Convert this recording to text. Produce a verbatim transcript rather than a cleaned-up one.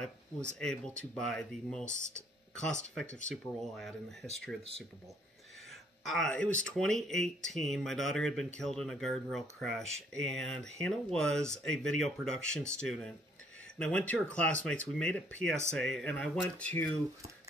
I was able to buy the most cost-effective Super Bowl ad in the history of the Super Bowl. Uh, it was twenty eighteen. My daughter had been killed in a guardrail crash, and Hannah was a video production student. And I went to her classmates. We made a P S A, and I went to